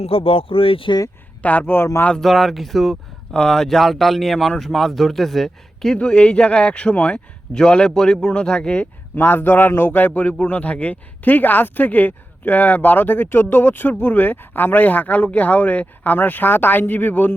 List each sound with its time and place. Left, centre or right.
1.4 s speech: left
2.2 s speech: centre
5.9 s speech: centre
6.9 s speech: left
7.5 s a man's voice: centre
8.8 s speech: left